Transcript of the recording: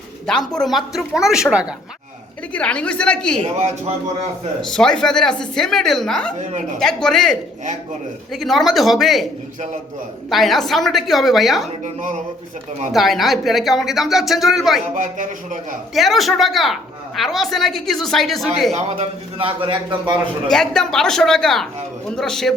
দাম পড়ো মাত্র 1500 টাকা। এটা কি রানিং হয়েছে নাকি? এটা ভাই 6 পরে আছে। 6 ফেদের আছে, সেম এডেল না? Same adult। এক ঘরের? এক ঘরের। এটা কি নর্মাদি হবে? ইনশাআল্লাহ দোয়া। তাই না? সামনেটা কি হবে ভাইয়া? এটা নর হবে, পিছেরটা মাদি। তাই না? পেয়ারা কেমন কি দাম যাচ্ছেন জলিল ভাই? এটা ভাই 1300 টাকা। 1300 টাকা। আরো আছে নাকি কিছু সাইডে সুইডে? দামাদামি যদি না করে একদম 1200 টাকা। একদম 1200 টাকা। হ্যাঁ ভাই। বন্ধুরা, সে।